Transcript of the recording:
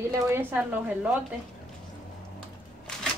Y le voy a echar los elotes.